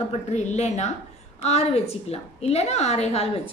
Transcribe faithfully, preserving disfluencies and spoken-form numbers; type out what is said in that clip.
பற்று இல்லைன்னா ஆறு வச்சுக்கலாம், இல்லைன்னா ஆறே கால் வச்சு.